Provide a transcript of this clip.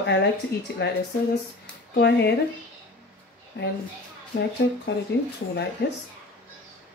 I like to eat it like this. So just go ahead and like to cut it in two like this.